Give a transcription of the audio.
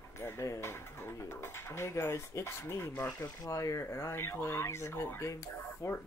Goddamn, who are you? Hey guys, it's me, Markiplier, and I'm playing the hit game Fortnite.